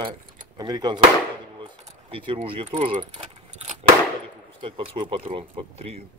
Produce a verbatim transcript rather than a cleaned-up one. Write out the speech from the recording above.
Американцам понадобилось эти ружья тоже, они стали их выпускать под свой патрон, под три.